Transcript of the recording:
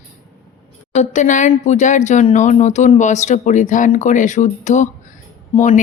সত্যনারায়ণ পূজার জন্য নতুন বস্ত্র পরিধান করে শুদ্ধ মনে।